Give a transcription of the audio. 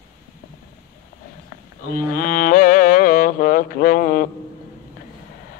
الله أكبر.